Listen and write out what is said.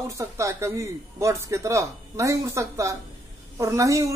उड़ सकता है कभी बर्ड्स के तरह? नहीं उड़ सकता है। और नहीं।